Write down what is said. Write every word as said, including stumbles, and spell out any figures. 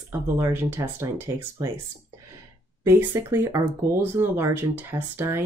Of the large intestine takes place. Basically, our goals in the large intestine